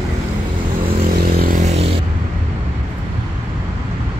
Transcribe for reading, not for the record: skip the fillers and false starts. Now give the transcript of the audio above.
(no speech)